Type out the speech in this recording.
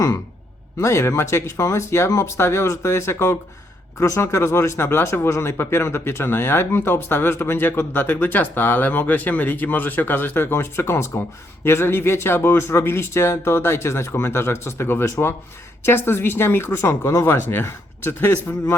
No nie wiem, macie jakiś pomysł? Ja bym obstawiał, że to jest jako kruszonkę rozłożyć na blasze włożonej papierem do pieczenia. Ja bym to obstawiał, że to będzie jako dodatek do ciasta, ale mogę się mylić i może się okazać to jakąś przekąską. Jeżeli wiecie albo już robiliście, to dajcie znać w komentarzach, co z tego wyszło. Ciasto z wiśniami i kruszonką, no właśnie. Czy to jest